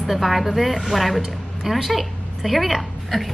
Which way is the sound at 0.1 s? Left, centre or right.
Centre.